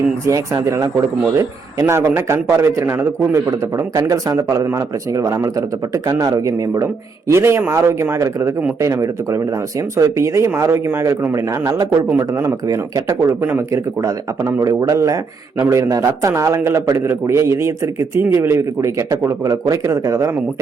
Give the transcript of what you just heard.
ஜியாக்சாந்தின் எல்லாம் கொடுக்கும்போது என்ன ஆகும்னா கண் பார்வை திறனானது கூர்மைப்படுத்தப்படும். கண்கள் சார்ந்த பல விதமான பிரச்சனைகள் வராமல் தடுக்கப்பட்டு கண் ஆரோக்கியம் மேம்படும். இதயம் ஆரோக்கியமாக இருக்கிறதுக்கு முட்டை நம்ம எடுத்துக்கொள்ள வேண்டியது அவசியம். ஸோ இப்போ இதயம் ஆரோக்கியமாக இருக்கணும் அப்படின்னா நல்ல கொழுப்பு மட்டும்தான் நமக்கு வேணும், கெட்ட கொழுப்பு நமக்கு இருக்கக்கூடாது. அப்போ நம்மளுடைய உடல்ல நம்மளுடைய இந்த ரத்த நாளங்களில் படிந்திருக்கக்கூடிய இதயத்திற்கு தீங்கு விளைவிக்கக்கூடிய கெட்ட கொழுப்புகளை குறைக்கிறதுக்காக தான் நம்ம முட்டை.